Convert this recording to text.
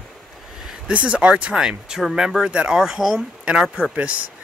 This is our time to remember that our home and our purpose